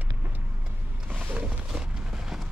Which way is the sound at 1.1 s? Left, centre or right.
Right.